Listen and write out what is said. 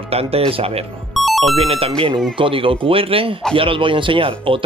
Importante saberlo. Os viene también un código QR y ahora os voy a enseñar otra.